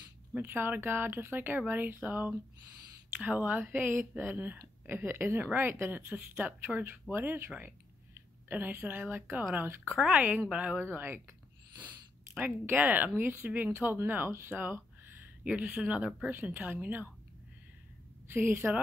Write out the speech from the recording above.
I'm a child of God just like everybody, so I have a lot of faith, and if it isn't right, then it's a step towards what is right. And I said, I let go. And I was crying, but I was like, I get it. I'm used to being told no, so you're just another person telling me no. So he said, all